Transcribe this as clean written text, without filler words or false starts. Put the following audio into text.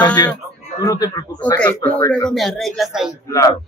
Tú no te preocupes. Ok, tú luego me arreglas ahí. Claro.